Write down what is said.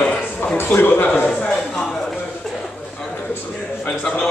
Fucking clue what's happening. I just have no.